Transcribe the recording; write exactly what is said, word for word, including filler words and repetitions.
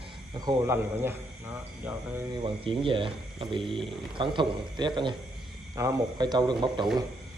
Nó khô lành rồi nha. Đó, do cái vận chuyển về nó bị cấn thùng tét đó nha. Đó, một cây trâu rừng bóc trụ luôn.